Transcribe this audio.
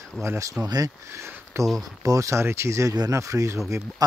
वाला स्नो है, तो बहुत सारी चीज़ें जो है ना फ्रीज़ हो गई।